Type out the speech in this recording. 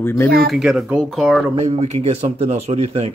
Maybe we can get a gold card, or maybe we can get something else. What do you think?